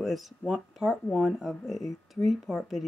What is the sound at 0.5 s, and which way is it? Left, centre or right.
Speech, centre.